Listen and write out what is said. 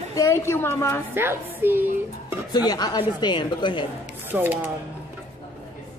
Thank you, Mama. Sexy. So yeah, I understand, but go ahead. So.